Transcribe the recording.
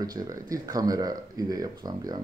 Cerrahi değil, kamera ile yapılan bir